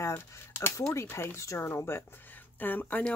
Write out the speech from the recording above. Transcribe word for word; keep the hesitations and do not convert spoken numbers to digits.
Have a forty page journal, but um, I know.